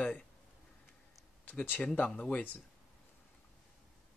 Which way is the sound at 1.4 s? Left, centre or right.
Left.